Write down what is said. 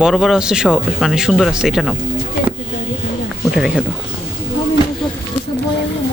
বড় বড় আছে, মানে সুন্দর আছে, এটা নাও, ওটা রেখে দাও।